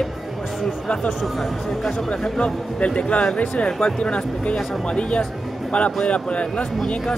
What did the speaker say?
pues, sus brazos sufran. Es el caso, por ejemplo, del teclado de Razer, en el cual tiene unas pequeñas almohadillas para poder apoyar las muñecas.